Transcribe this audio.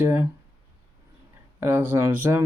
Razem ze